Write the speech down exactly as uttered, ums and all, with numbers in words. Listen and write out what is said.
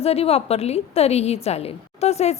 जरी वापरली तरीही चालेल. तसेच.